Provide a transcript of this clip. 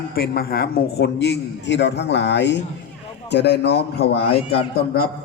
เป็นมหามงคลยิ่งที่เราทั้งหลาย จะได้น้อมถวายการต้อนรับ